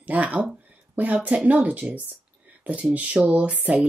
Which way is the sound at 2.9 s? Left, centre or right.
Right.